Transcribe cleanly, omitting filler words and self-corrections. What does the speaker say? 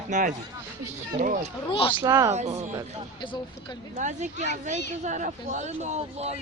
Назік. Хорош. Ну, слава Богу. Назік, я вийду зараз поле.